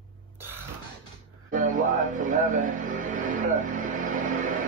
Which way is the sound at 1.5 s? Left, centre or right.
Right.